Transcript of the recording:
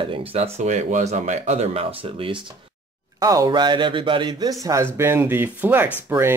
Settings. That's the way it was on my other mouse, at least. Alright, everybody, this has been the FlexBrain